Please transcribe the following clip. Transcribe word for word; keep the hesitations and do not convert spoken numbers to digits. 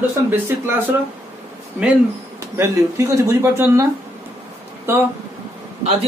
Basic କ୍ଲାସର main value. ଠିକ ଅଛି, ବୁଝିପାରୁଛନ୍ତି ନା? ତ ଆଜି।